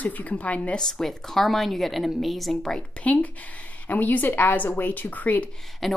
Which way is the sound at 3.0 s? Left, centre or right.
Centre.